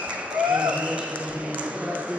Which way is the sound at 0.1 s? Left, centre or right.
Right.